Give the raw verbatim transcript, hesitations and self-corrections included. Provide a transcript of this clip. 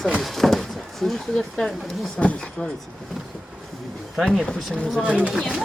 Сами справятся. Ну, сюда ставим. Они сами справятся. Да нет, пусть они заберут.